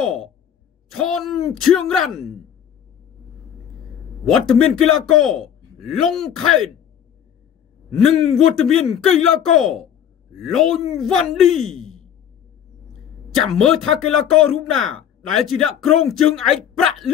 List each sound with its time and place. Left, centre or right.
0.0 s a sound: centre
0.8 s speech: centre
4.3 s speech: centre
8.0 s speech: centre
13.3 s speech: centre